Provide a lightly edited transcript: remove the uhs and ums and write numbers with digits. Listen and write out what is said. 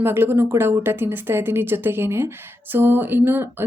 ಮಗಳಿಗೂ ಕೂಡ ಊಟ ತಿನ್ನಿಸ್ತಾ ಇದ್ದೀನಿ ಜೊತೆಗೇನೆ. ಸೊ ಇನ್ನು.